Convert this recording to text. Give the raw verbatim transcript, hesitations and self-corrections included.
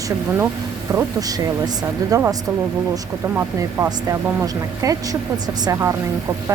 Щоб воно протушилося. Додала столову ложку томатної пасти або можна кетчупу, це все гарненько.